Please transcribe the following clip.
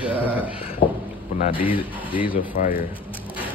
But now these are fire.